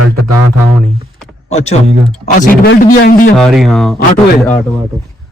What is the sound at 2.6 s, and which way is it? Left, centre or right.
Speech, left.